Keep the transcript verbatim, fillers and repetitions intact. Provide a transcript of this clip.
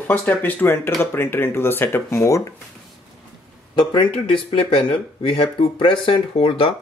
First step is to enter the printer into the setup mode. The printer display panel, we have to press and hold the